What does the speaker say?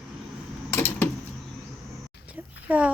Ciao.